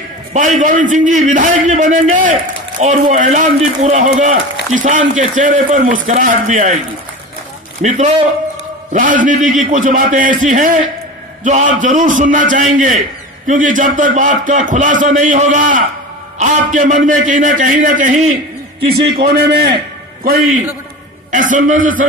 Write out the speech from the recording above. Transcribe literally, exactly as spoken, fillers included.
भाई गोविंद सिंह जी विधायक भी बनेंगे और वो ऐलान भी पूरा होगा, किसान के चेहरे पर मुस्कुराहट भी आएगी। मित्रों, राजनीति की कुछ बातें ऐसी हैं जो आप जरूर सुनना चाहेंगे, क्योंकि जब तक बात का खुलासा नहीं होगा आपके मन में कहीं ना कहीं ना कहीं किसी कोने में कोई असमंजस।